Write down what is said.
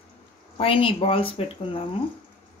పైన ఈ బాల్స్ పెట్టుకుందాము.